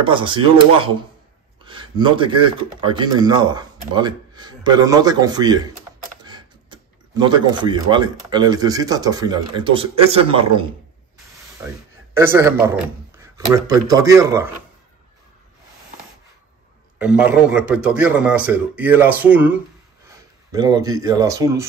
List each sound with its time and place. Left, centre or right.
0.0 s a man's voice: centre
17.0 s a man's voice: centre